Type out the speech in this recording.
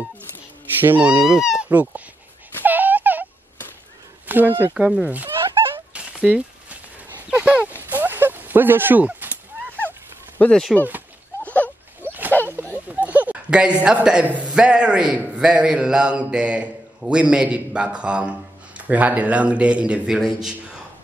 Shimon, look, look. He wants a camera. See? Where's your shoe? Where's the shoe? Guys, after a very, very long day, we made it back home. We had a long day in the village.